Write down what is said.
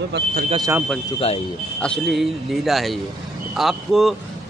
पत्थर का श्याम बन चुका है, ये असली लीला है। ये आपको।